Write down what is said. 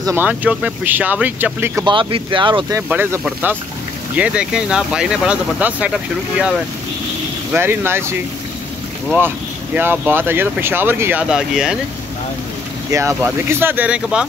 ज़मान चौक में पेशावरी चपली कबाब भी तैयार होते हैं, बड़े ज़बरदस्त। ये देखें जनाब, भाई ने बड़ा ज़बरदस्त सेटअप शुरू किया हुआ है, वेरी नाइस जी, वाह क्या बात है। ये तो पेशावर की याद आ गई है जी, क्या बात है। किस तरह दे रहे हैं कबाब?